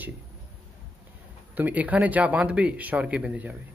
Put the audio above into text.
তুমি এখানে যা বাঁধবে স্বর্গে বেঁধে যাবে।